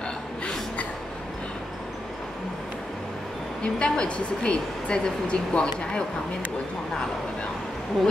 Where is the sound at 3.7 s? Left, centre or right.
Left.